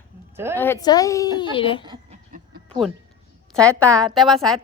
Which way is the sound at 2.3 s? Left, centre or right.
Right.